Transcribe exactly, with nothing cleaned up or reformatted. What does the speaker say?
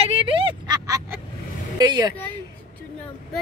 Nini? Hiyo.